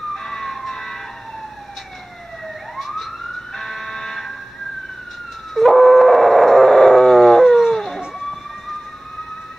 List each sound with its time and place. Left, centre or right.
0.1 s emergency vehicle: centre
2.4 s emergency vehicle: centre
3.5 s fire alarm: centre
5.5 s howl: centre